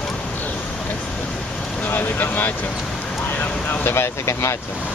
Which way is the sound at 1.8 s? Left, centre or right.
Left.